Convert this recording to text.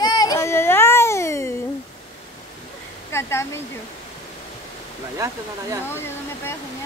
Ay, ay, ay. Cantame yo. ¿La hallaste o no la hallaste? No, yo no me pego señal.